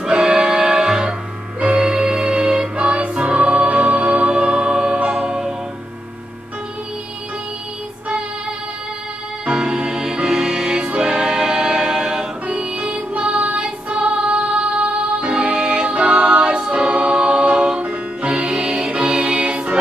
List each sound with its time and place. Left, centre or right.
0.1 s music: centre
9.5 s music: right
12.4 s music: right